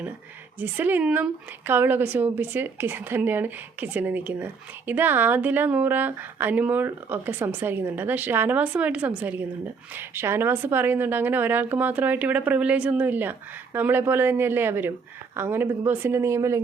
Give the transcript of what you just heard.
ജിസൽ ഇന്നും കവിളൊക്കെ ചുമപ്പിച്ച് തന്നെയാണ് കിച്ചണിൽ നിൽക്കുന്നത്. ഇത് ആദില, നൂറ, അനുമോൾ ഒക്കെ സംസാരിക്കുന്നുണ്ട്. അത് ഷാനവാസുമായിട്ട് സംസാരിക്കുന്നുണ്ട്. ഷാനവാസ് പറയുന്നുണ്ട്, അങ്ങനെ ഒരാൾക്ക് മാത്രമായിട്ട് ഇവിടെ പ്രിവിലേജ് ഒന്നുമില്ല, നമ്മളെപ്പോലെ തന്നെയല്ലേ അവരും. അങ്ങനെ ബിഗ് ബോസിന്റെ നിയമം.